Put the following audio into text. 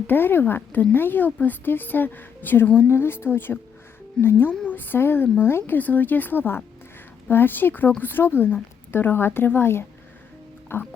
Дерева до неї опустився червоний листочок. На ньому сяяли маленькі золоті слова. Перший крок зроблено, дорога триває. А